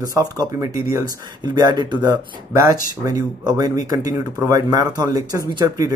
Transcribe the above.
The soft copy materials will be added to the batch when we continue to provide marathon lectures, which are pre.